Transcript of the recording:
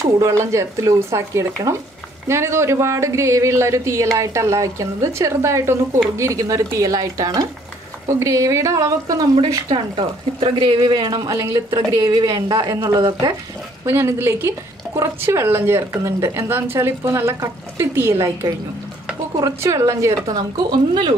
ചൂടുവെള്ളം ചേർത്ത് ലൂസാക്കി എടുക്കണം. ഞാനിത് ഒരുപാട് ഗ്രേവി ഉള്ള ഒരു തീയലായിട്ടല്ല വയ്ക്കുന്നത്, ചെറുതായിട്ടൊന്ന് കുറുകിയിരിക്കുന്ന ഒരു തീയലായിട്ടാണ്. അപ്പോൾ ഗ്രേവിയുടെ അളവൊക്കെ നമ്മുടെ ഇഷ്ടമാണ് കേട്ടോ, ഇത്ര ഗ്രേവി വേണം അല്ലെങ്കിൽ ഇത്ര ഗ്രേവി വേണ്ട എന്നുള്ളതൊക്കെ. അപ്പോൾ ഞാനിതിലേക്ക് കുറച്ച് വെള്ളം ചേർക്കുന്നുണ്ട്. എന്താണെന്ന് വെച്ചാൽ ഇപ്പോൾ നല്ല കട്ടി തീയലായി കഴിഞ്ഞു. അപ്പോൾ കുറച്ച് വെള്ളം ചേർത്ത് നമുക്ക് ഒന്ന്